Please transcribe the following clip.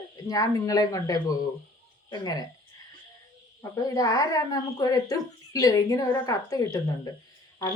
ഞാൻ നിങ്ങളെ കൊണ്ടേ പോകും. എങ്ങനെ? അപ്പോൾ ഇതാരാ നമുക്കൊരെത്തും ഇല്ല, ഇങ്ങനെ ഓരോ കത്ത് കിട്ടുന്നുണ്ട്.